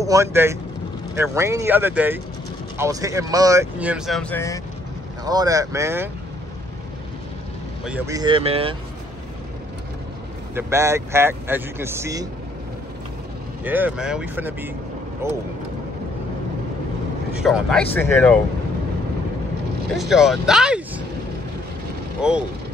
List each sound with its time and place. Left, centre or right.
0.0 s speech: centre
5.2 s speech: centre
7.8 s speech: centre
10.5 s speech: centre
13.7 s speech: centre
17.4 s speech: centre
20.0 s speech: centre
22.2 s speech: centre